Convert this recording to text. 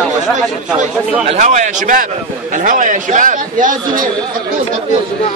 الهوا يا شباب، الهوا يا شباب. يا زهير.